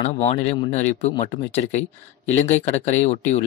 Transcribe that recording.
வானிலை முன்னறிவிப்பு மற்றும் எச்சரிக்கை. இலங்கை கடற்கரையை ஒட்டியுள்ள.